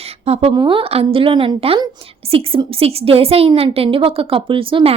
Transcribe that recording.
పాపము అందులోనంట 6 డేస్ అయిందంటండి ఒక కపుల్స్.